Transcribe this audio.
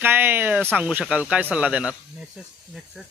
काय सांगू शकाल, काय सल्ला देणार? नेक्सस.